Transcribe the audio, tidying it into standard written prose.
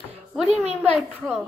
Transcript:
What do you mean by pro?